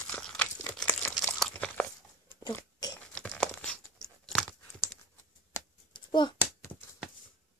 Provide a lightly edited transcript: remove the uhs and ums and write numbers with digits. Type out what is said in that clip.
이렇게. 와!